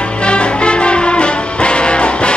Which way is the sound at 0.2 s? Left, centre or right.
Left.